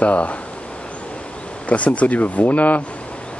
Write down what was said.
Da. Das sind so die Bewohner.